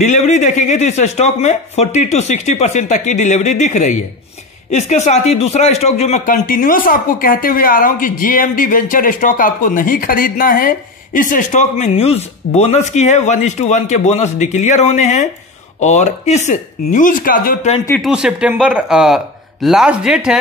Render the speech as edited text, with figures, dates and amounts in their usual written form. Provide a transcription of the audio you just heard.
Delivery देखेंगे तो इस स्टॉक में 40 to 60% तक की डिलीवरी दिख रही है। इसके साथ ही दूसरा स्टॉक जो मैं कंटिन्यूअस आपको कहते हुए आ रहा हूं कि JMD venture stock आपको नहीं खरीदना है। इस स्टॉक में न्यूज बोनस की है, 1:1 के बोनस डिक्लेयर होने हैं और इस न्यूज का जो 22 सितंबर लास्ट डेट है।